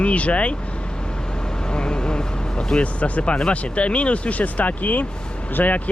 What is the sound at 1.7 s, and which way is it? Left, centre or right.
Vehicle, left.